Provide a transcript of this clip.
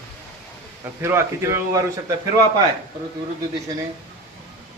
आणि फिरवा, किती वेळ उभारू शकता, फिरवा पाय. परत विरुद्ध दिशेने.